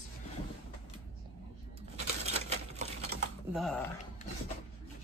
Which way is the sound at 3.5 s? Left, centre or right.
Centre.